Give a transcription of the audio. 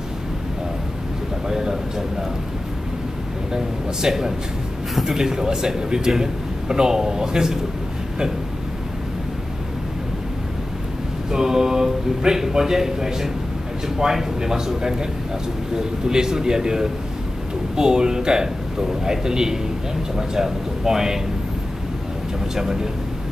So tak payahlah macam nak kadang-kadang WhatsApp kan, tulis kat WhatsApp everything kan, penuh kat situ. So you break the project into action point tu boleh masukkan kan. So bila you tulis tu dia ada untuk bold kan, untuk italic kan, macam-macam, untuk point, macam-macam ada.